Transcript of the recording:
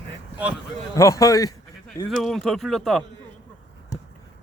어이, 인수 몸 덜 풀렸다.